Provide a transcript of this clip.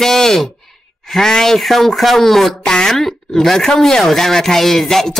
20018. Và không hiểu rằng là thầy dạy.